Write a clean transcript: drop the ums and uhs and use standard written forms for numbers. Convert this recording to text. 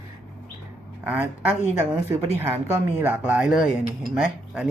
อ้างอิงจากหนังสือปฏิหารก็มีหลากหลายเลยอันนี้เห็นไหมอันนี้